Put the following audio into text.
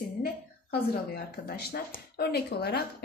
Hazır alıyor arkadaşlar. Örnek olarak.